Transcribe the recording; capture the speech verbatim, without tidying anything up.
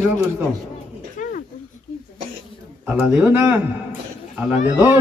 A la de una, a la de dos.